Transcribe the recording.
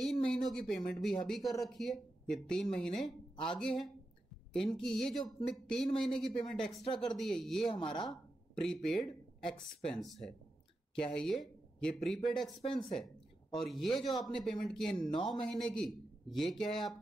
3 महीनों की पेमेंट भी अभी कर रखी है, ये 3 महीने आगे है। इनकी ये जो अपने 3 महीने की पेमेंट एक्स्ट्रा कर दी है, ये हमारा प्रीपेड एक्सपेंस है। क्या है ये? ये प्रीपेड एक्सपेंस है। और ये जो आपने पेमेंट की है 9 महीने की, ये क्या है आपका?